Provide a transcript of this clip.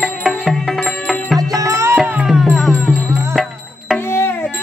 ஐயா.